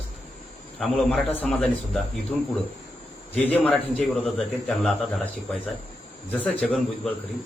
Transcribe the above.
त्यामुळं मराठा समाजाने सुद्धा इथून पुढं जे जे मराठ्यांच्या विरोधात जातील त्यांना आता धडा शिकवायचा आहे. जसं छगन भुजबळ करील.